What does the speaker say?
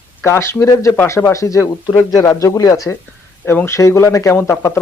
কাশ্মীরের যে পাশাপাশি যে উত্তরের যে রাজ্যগুলি আছে এবং সেইগুলানে কেমন তাপমাত্রা।